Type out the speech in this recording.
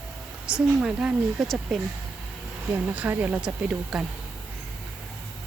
ซึ่งมาด้านนี้ก็จะเป็น เดี๋ยวนะคะ เดี๋ยวเราจะไปดูกัน